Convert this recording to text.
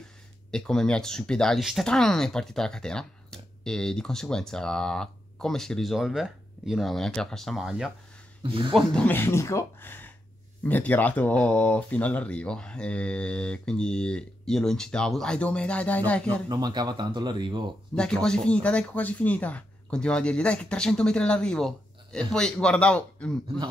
E come mi alzo sui pedali, è partita la catena. E di conseguenza, come si risolve? Io non avevo neanche la falsa maglia. Il buon Domenico mi ha tirato fino all'arrivo e quindi io lo incitavo: dai Dome, dai, dai, dai, che No, non mancava tanto l'arrivo. Dai che è quasi finita, dai che è quasi finita. Continuavo a dirgli: dai che 300 metri all'arrivo. E poi guardavo, No.